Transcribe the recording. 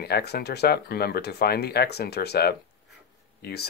The x-intercept, remember, to find the x-intercept, you